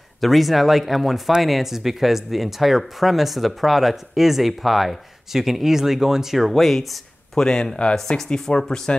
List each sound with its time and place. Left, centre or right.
0.2 s speech: centre
7.3 s speech: centre